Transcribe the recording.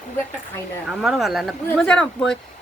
খুব একটা খাই না। আমারও ভালো লাগে না, তুমি জানো।